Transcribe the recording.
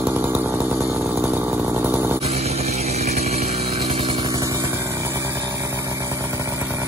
(no speech)